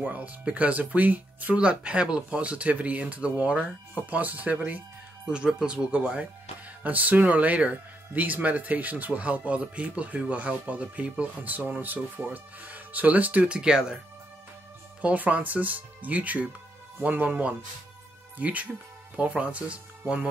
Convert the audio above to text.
World. Because if we throw that pebble of positivity into the water of positivity, those ripples will go out. And sooner or later, these meditations will help other people who will help other people, and so on and so forth. So let's do it together. Paul Francis, YouTube 111. YouTube, Paul Francis 111.